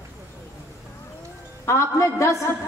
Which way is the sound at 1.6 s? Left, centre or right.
Left.